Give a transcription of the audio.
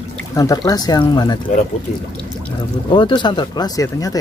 Sinterklas yang mana tuh? Merah putih. Merah putih. Oh, itu Sinterklas ya ternyata.